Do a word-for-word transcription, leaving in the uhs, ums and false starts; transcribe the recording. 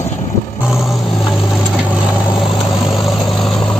(no speech)